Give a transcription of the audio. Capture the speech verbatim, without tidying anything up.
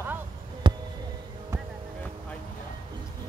Oh, shit. My bad, my bad. Good idea.